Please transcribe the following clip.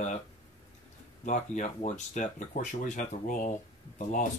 knocking out one step. But of course, you always have to roll the lost